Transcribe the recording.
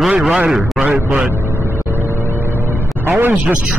Great rider, right? But always just